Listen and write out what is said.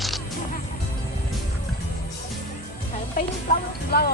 Thaiv peb lub plaub lub.